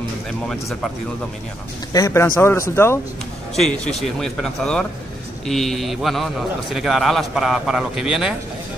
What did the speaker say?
en momentos del partido el dominio, ¿no? ¿Es esperanzador el resultado? Sí, es muy esperanzador y bueno, nos tiene que dar alas para lo que viene.